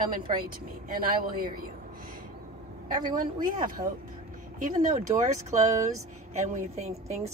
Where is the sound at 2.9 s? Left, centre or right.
Right.